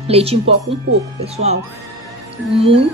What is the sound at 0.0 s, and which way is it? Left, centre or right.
A woman's voice, centre.